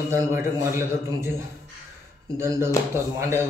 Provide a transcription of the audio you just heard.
दंड बैठक मारले तर तुमचे दंड दुखतात, मांड्या.